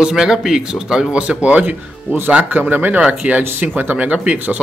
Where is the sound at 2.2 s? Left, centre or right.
Right.